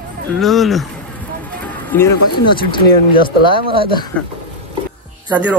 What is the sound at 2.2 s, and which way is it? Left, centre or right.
Speech, left.